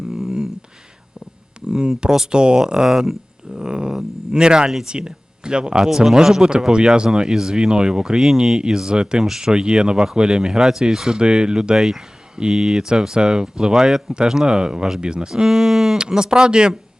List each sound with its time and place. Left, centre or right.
0.1 s a sound: centre
1.6 s speech: centre
9.2 s speech: centre